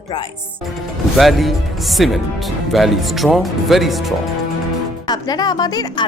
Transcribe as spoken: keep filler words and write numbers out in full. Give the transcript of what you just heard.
Price. Valley Cement. Valley strong, very strong. আপনারা আমাদের।